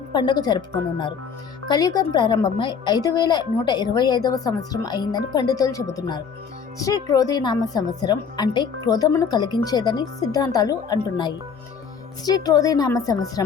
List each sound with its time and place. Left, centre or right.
0.1 s a woman's voice: centre